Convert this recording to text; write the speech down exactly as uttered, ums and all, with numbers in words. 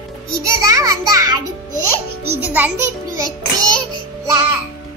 இதுதான் வந்து அடுப்பு. இது வந்து இப்படி வச்சு.